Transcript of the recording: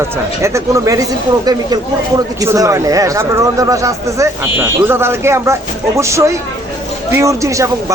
এতে কোনো মেডিসিন, কোনো কেমিক্যাল, কোনো কিছু দেওয়া নেই। হ্যাঁ, সামনে রমজান মাস আসতেছে, রোজা তাদেরকে আমরা অবশ্যই পিওর জিনিস এবং।